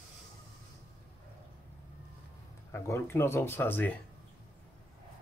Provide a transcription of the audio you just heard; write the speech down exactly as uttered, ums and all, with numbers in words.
Agora o que nós vamos fazer?